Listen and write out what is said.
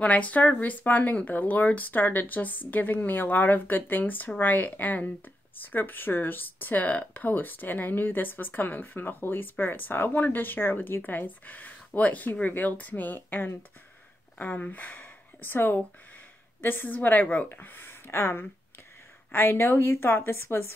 When I started responding, the Lord started just giving me a lot of good things to write and scriptures to post, and I knew this was coming from the Holy Spirit, so I wanted to share with you guys what he revealed to me. And so this is what I wrote. I know you thought this was